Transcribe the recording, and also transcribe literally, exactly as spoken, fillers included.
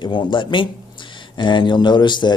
It won't let me. And you'll notice that